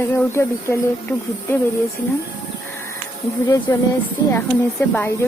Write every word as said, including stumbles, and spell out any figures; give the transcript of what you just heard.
থেকে উঠে বিকেলে একটু ঘুরতে বেরিয়েছিলাম, ঘুরে চলে এসেছি। এখন এসে বাইরে।